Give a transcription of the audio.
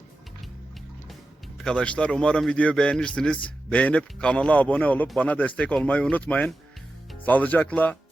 Arkadaşlar, umarım videoyu beğenirsiniz. Beğenip kanala abone olup bana destek olmayı unutmayın. Sağlıcakla.